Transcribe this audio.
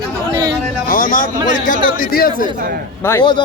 আমার মা পরীক্ষা করতে দিয়েছে। ভাই। ও।